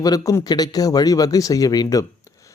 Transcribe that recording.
அனைவருக்கும் கிடைக்க வழிவகை செய்ய வேண்டும்.